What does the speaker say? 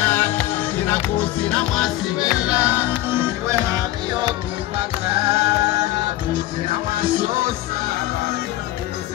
Sina kusina mwasibela, iwe hamio kipaka. Sina masosa.